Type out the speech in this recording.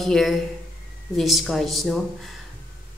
Here, these cards, no?